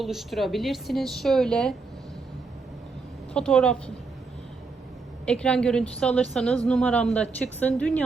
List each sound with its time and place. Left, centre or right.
0.0 s a woman's voice: centre
3.3 s a woman's voice: centre
5.2 s a woman's voice: centre